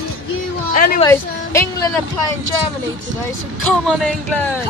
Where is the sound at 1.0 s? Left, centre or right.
Centre.